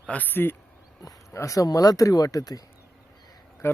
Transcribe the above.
असं मला तरी वाटत आहे.